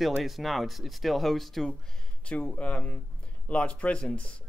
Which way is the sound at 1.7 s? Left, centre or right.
Centre.